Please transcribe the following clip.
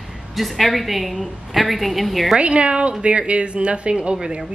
Just everything in here. Right now, there is nothing over there.